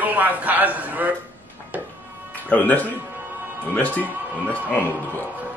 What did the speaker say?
Oh my gosh, bro. That was Nestlé? Or Nestlé? Or Nestlé? I don't know what the fuck.